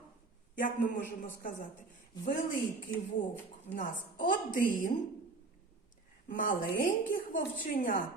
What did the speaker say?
Як ми можемо сказати? Великий вовк в нас один, маленьких вовченят.